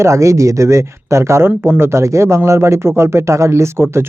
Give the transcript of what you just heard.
আগেই দিয়ে দেবে। তার কারণ 15 তারিখে বাংলার বাড়ি প্রকল্পের টাকা রিলিজ করতে।